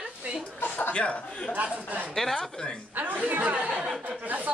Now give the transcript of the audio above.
Yeah. That's a thing. It happens. Thing. I don't care about it. That's